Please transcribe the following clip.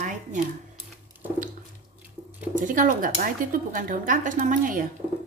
Pahitnya. Jadi kalau nggak pahit itu bukan daun kates namanya ya.